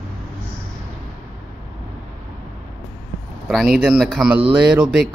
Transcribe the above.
But I need them to come a little bit